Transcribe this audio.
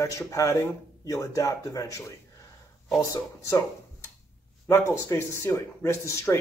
Extra padding, you'll adapt eventually. Also, so knuckles face the ceiling, wrist is straight.